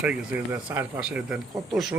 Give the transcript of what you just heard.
গেছে। চারপাশে দেন কত।